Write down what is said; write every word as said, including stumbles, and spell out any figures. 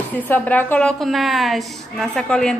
Se sobrar, eu coloco nas, na sacolinha.